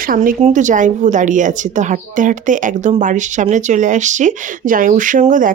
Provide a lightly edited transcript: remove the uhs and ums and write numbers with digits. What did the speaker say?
সামনে কিন্তু জামাইবাবু দাঁড়িয়ে আছে। তো হাঁটতে হাঁটতে একদম বাড়ির সামনে চলে আসছি, জামাইবাবুর সঙ্গে।